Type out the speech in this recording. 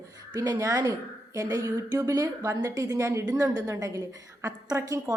പിന്നെ ഞാൻ എന്റെ യൂട്യൂബിൽ വന്നിട്ട് ഇത് ഞാൻ ഇടുന്നുണ്ടെന്നുണ്ടെങ്കിൽ അത്രയ്ക്കും.